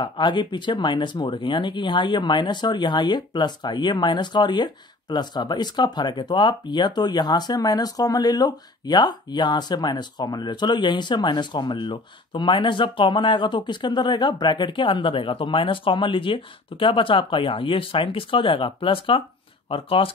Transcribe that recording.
आगे पीछे माइनस में हो रखे हैं, यानी कि यहाँ ये माइनस है और यहाँ ये प्लस का, ये माइनस का और ये प्लस का, भाई इसका फर्क है। तो आप या तो यहाँ से माइनस कॉमन ले लो या यहाँ से माइनस कॉमन ले लो। चलो यहीं से माइनस कॉमन ले लो। तो माइनस जब कॉमन आएगा तो किसके अंदर रहेगा, ब्रैकेट के अंदर रहेगा। तो माइनस कॉमन लीजिए तो क्या बचा आपका यहाँ, ये साइन किसका हो जाएगा, प्लस का, और कॉस।